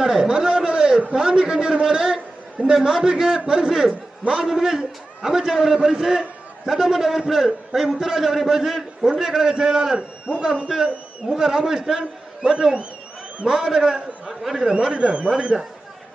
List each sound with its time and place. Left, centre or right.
0.0 s a sound: centre
1.1 s a man's voice: centre
10.7 s a man's voice: centre
15.0 s a man's voice: right